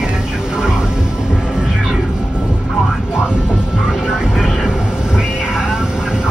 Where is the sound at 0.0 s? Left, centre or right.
Centre.